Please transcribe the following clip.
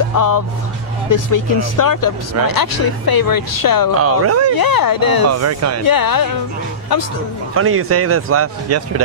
Of This Week in Startups, my actually favorite show. Oh, really? Yeah, it is. Oh, very kind. Yeah, I'm Funny you say this yesterday.